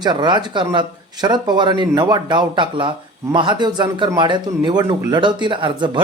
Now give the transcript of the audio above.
राजकारणात शरद पवारांनी नवा डाव टाकला. महादेव जानकर माढ्यातून निवडणूक लढवतील, अर्ज.